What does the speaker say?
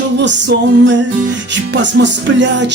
Чоло сонне й пасмо спляче.